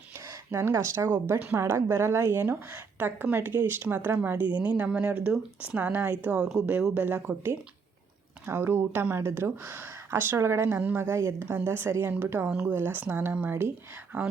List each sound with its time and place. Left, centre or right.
0.3 s speech: right
1.1 s a woman's voice: right
6.4 s speech: centre
8.4 s speech: right
11.0 s a woman's voice: right